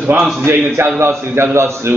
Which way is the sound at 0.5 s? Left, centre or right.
Right.